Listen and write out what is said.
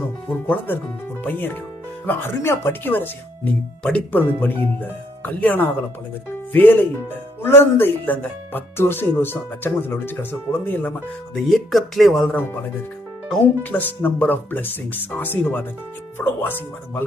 ஒரு குழந்தை இருக்கு, ஒரு பையன் இருக்கான், அவன் அருமையா படிக்க வேற செய்யறான். நீங்க படிப்பதுக்கு வழி இல்ல, கல்யாணம் ஆகல, பல பேருக்கு வேலை இல்ல, குழந்தை இல்லைங்க. 10 வருஷம் 20 வருஷம் லட்சக்கணக்கில் செலவழிச்சு கடைசியில் குழந்தை இல்லாம அந்த ஏக்கத்திலே வாழ்றவங்க பல பேர் இருக்காங்க. Countless number of blessings, ஆசீர்வாதங்கள், எவ்வளவு ஆசீர்வாதம்.